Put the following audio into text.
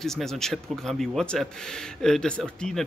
Ist mehr so ein Chatprogramm wie WhatsApp, dass auch die